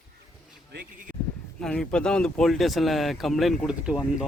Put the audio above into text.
நாங்கள் இப்போ தான் வந்து போலீஸ் ஸ்டேஷனில் கம்ப்ளைண்ட் கொடுத்துட்டு வந்தோம்.